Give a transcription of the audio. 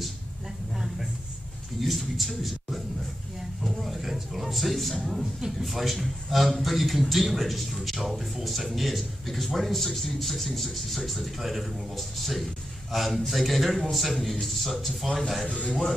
£11. It used to be 2, is it 11 now? Yeah. All right, okay, it's gone up. See, inflation. But you can deregister a child before 7 years, because when in 1666 they declared everyone lost at sea, they gave everyone 7 years to find out that they weren't.